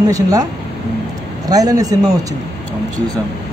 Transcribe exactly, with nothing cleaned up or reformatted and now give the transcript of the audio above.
కాంబినేషన్లో రైల్ అనే సినిమా వచ్చింది. అవును, చూసాం.